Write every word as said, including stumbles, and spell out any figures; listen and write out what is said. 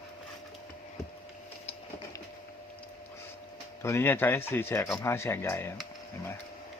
ตัวนี้จะใช้สี่แฉกกับห้าแฉกใหญ่เห็นไหม